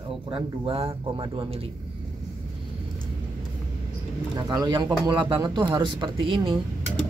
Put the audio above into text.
Ukuran 2,2 mili. Nah, kalau yang pemula banget tuh harus seperti ini.